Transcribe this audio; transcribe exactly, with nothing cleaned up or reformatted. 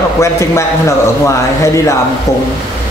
Quen trên mạng hay là ở ngoài hay đi làm cùng?